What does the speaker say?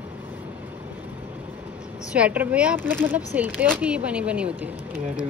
Sweater भैया आप लोग मतलब सिलते हो कि ये बनी बनी होती है?